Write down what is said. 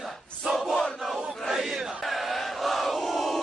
Соборна Україна!